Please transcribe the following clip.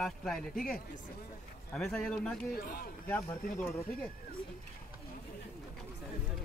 Last trial है, ठीक है। हमेशा ये दौड़ना कि आप भर्ती में दौड़ रहे हो, ठीक है।